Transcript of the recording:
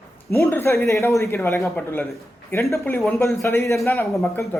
3% இடஒதுக்கீடு வழங்கப்பட்டுள்ளது. 2.9% தான் அவங்க மக்கள் தொகை.